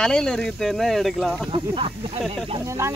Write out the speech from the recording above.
தலையில இருக்கிறது என்ன எடுக்கலாம்.